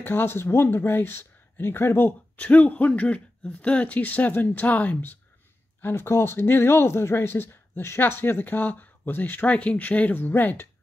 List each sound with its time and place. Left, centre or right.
0.0 s speech: left
2.3 s speech: left
5.8 s speech: left